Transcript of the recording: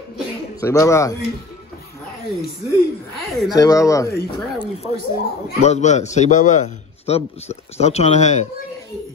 Say bye-bye. Hey, see? Hey, say bye-bye. You cried when you first said. Bye-bye. Say bye-bye. Stop trying to hide.